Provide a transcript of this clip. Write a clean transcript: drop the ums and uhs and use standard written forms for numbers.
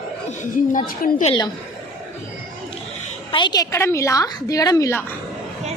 నడుచుకుంటూ వెళ్దాం. పైకి ఎక్కడం ఇలా, దిగడం ఇలా.